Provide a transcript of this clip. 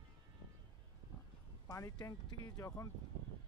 পানির ট্যাঙ্কটি যখন